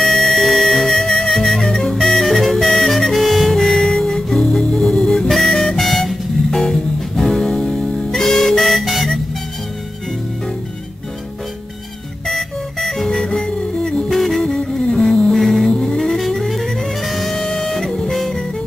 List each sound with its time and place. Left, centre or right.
0.0 s music: centre
5.8 s music: centre
8.1 s music: centre
12.3 s music: centre
13.3 s music: left
14.1 s music: centre
14.4 s music: left
15.3 s music: centre
15.7 s music: left
16.2 s music: centre